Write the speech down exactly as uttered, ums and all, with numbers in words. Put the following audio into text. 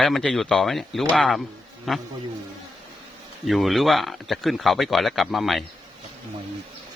แล้วมันจะอยู่ต่อไหมเนี่ยหรือว่า ฮะ มันก็อยู่ อยู่หรือว่าจะขึ้นเขาไปก่อนแล้วกลับมาใหม่ ใหม่